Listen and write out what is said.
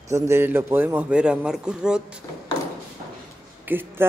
Donde lo podemos ver a Marcos Roth, que está.